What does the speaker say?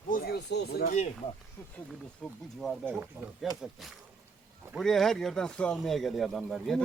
Buz gibi soğusun giyin. Bak şu su gibi su bu civarda yok. Bak, gerçekten. Buraya her yerden su almaya geliyor adamlar.